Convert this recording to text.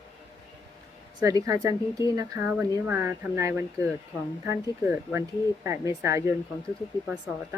สวัสดีค่ะอาจารย์พิงกี้นะคะ วันนี้มาทำนายวันเกิดของท่านที่เกิดวันที่ 8 เมษายนของทุกๆปีพศ.